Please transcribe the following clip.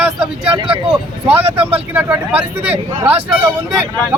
విద్యార్థులకు స్వాగతం పలికినటువంటి పరిస్థితి రాష్ట్రంలో ఉంది.